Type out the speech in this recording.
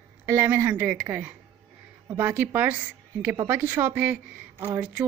1100 का है। और बाकी पर्स इनके पापा की शॉप है और।